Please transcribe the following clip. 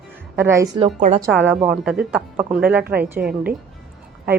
రైస్లో కూడా చాలా బాగుంటుంది. తప్పకుండా ఇలా ట్రై చేయండి.